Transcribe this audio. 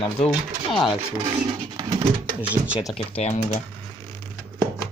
W dół, ale cóż, życie, tak jak to ja mówię.